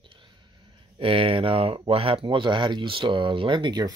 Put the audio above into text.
And what happened was I had to use the landing gear.